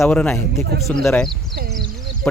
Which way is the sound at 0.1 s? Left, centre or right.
Centre.